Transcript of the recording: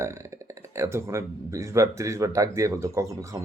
এতক্ষণে 20 বার 30 বার ডাক দিয়ে ফেলতো কখন খামো।